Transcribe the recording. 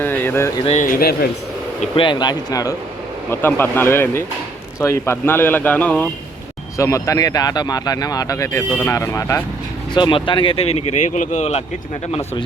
ఇదే ఇదే ఇదే ఫ్రెండ్స్, ఇప్పుడే ఆయన రాసిచ్చినాడు. మొత్తం 14,000 అయింది. సో ఈ 14,000కు గాను సో మొత్తానికి అయితే ఆటో మాట్లాడినాం, ఆటోకి అయితే ఎత్తుతున్నారనమాట. సో మొత్తానికి అయితే వీనికి రేకులకు లక్కిచ్చిందంటే మన సృజ.